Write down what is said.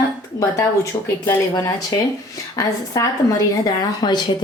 બતાવું છું કેટલા લેવાના છે. આ 7 મરીના દાણા હોય છે.